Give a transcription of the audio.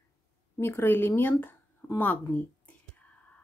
Микроэлемент магний.